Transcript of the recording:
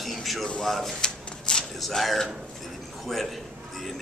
Team showed a lot of desire. They didn't quit. They didn't.